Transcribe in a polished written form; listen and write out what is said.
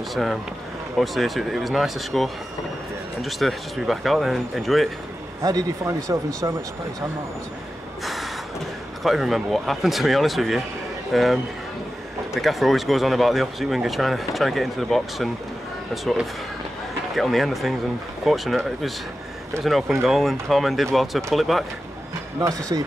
Obviously it was nice to score and just to be back out there and enjoy it. How did you find yourself in so much space unmarked? I can't even remember what happened, to be honest with you. The gaffer always goes on about the opposite winger trying to get into the box and sort of get on the end of things, and fortunate it was an open goal and Harman did well to pull it back. Nice to see you.